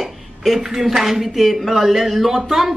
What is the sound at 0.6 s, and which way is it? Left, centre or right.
Speech, centre.